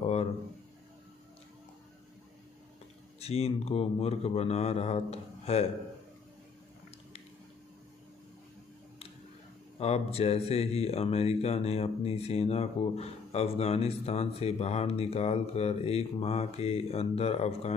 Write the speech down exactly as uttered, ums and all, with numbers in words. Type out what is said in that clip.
और चीन को मूर्ख बना रहा है। अब जैसे ही अमेरिका ने अपनी सेना को अफगानिस्तान से बाहर निकाल कर एक माह के अंदर अफगान।